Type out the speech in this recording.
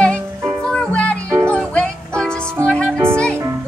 For a wedding or wake or just for heaven's sake.